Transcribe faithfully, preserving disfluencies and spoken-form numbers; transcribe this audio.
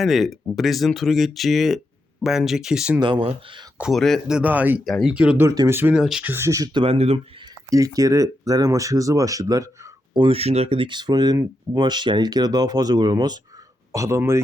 Yani Brezilya'nın turu geçeceği bence kesindi ama Kore'de daha iyi. Yani ilk yarı dört yemesi beni açıkçası şaşırttı. Ben dedim ilk yarı zaten maçı hızlı başladılar. on üçüncü dakikada iki sıfır dedim bu maç, yani ilk yarı daha fazla gol olmaz. Adamlar.